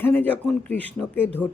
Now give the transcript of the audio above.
এখানে যখন কৃষ্ণকে।